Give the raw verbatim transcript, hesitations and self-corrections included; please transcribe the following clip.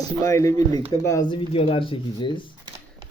Esma ile birlikte bazı videolar çekeceğiz.